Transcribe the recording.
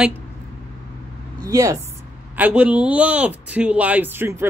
Like, yes, I would love to live stream for